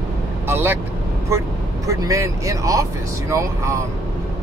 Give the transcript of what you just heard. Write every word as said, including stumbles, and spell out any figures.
Elect, put, put men in office, you know. Um,